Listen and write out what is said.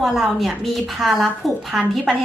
เราเนี่ยมีภาระผูกพันที่ประเทศ